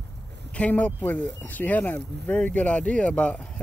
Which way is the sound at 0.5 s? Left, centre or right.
Centre.